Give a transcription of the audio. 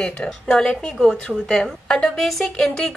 Now let me go through them. Under basic